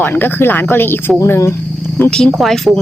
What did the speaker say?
อนก็คือหลานก็เลี้ยงอีกฝูงหนึ่งทิ้งควายฝูง